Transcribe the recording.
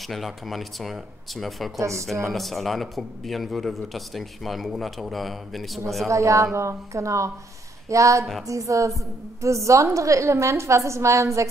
Schneller kann man nicht zum Erfolg kommen. Wenn man das alleine probieren würde, wird das, denke ich mal, Monate oder wenn nicht sogar Jahre dauern. Genau. Ja, dieses besondere Element, was ich meinem